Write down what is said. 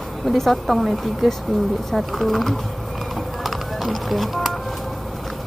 Beli sotong ni 3 RM1. 1, 3.